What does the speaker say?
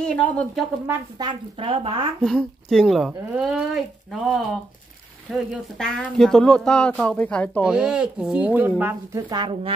เนาะมึงจอกกับมันสตางค์กี่เปรอบาง จริงเหรอ เอ้ยเนาะเธอโยสตางค์ ที่ตัวลวดต้าเขาเอาไปขายต่อเนี่ย เอ้กี่ซี่จนบางที่เธอการโรงงาน